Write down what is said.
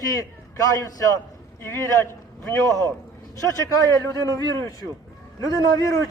Які каються і вірять в нього. Що чекає людину віруючу? Людина віруюча.